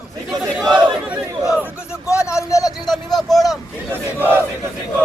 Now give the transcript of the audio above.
సిగ్గు సిగ్గు, 4 నెలల జీతం ఇవ్వకపోవడం.